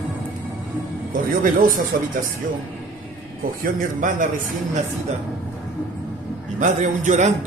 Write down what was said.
Corrió veloz a su habitación, cogió a mi hermana recién nacida. Mi madre aún llorando.